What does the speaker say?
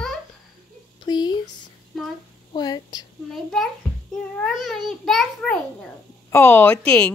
Please? Mom. What? My best, you're my best friend. Oh, thank.